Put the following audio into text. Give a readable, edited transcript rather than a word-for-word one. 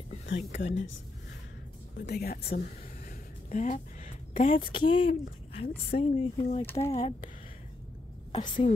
Thank goodness. But they got some that's cute. I haven't seen anything like that. I've seen